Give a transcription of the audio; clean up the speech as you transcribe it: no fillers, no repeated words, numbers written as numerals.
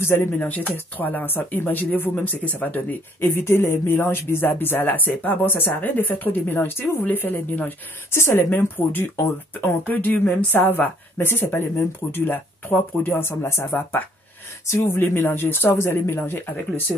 Vous allez mélanger ces trois-là ensemble. Imaginez vous-même ce que ça va donner. Évitez les mélanges bizarres, bizarres là. C'est pas bon, ça sert à rien de faire trop de mélanges. Si vous voulez faire les mélanges, si c'est les mêmes produits, on peut dire même ça va. Mais si c'est pas les mêmes produits là, trois produits ensemble là, ça va pas. Si vous voulez mélanger, soit vous allez mélanger avec le sérum.